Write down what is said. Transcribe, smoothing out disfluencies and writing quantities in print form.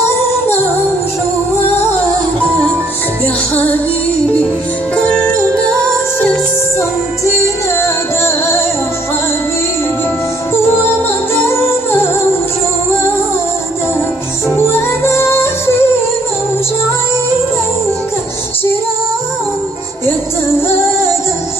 الموج وعدا يا حبيبي، كل ما في الصمت نادى يا حبيبي، ومضى الموج وعدا وأنا في موج عينيك شراع يتمادى.